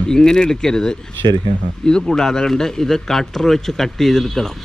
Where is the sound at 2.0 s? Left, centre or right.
Centre.